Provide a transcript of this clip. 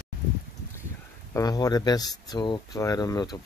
Ja, men ha det bäst och vad är de?